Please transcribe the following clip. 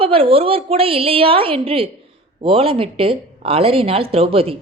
ஒருவர் கூட இல்லையா என்று ஓலமிட்டு அலறினாள் திரௌபதி.